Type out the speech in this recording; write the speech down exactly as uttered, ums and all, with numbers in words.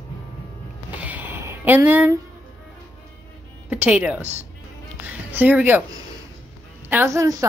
And then potatoes. So here we go. As an aside,